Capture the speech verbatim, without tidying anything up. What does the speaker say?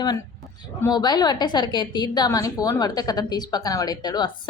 Mobile పట్టేసరికి తీద్దామని phone పడితే కథం తీసి పక్కన పడేస్తాడు. అస్సలు.